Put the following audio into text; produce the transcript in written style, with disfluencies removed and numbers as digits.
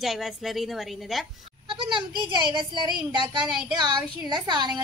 ജൈവ സ്ലറി എന്ന് പറയുന്നത്. അപ്പം നമുക്ക് ഈ ജൈവ സ്ലറി ഉണ്ടാക്കാനായിട്ട് ആവശ്യമുള്ള സാധനങ്ങൾ.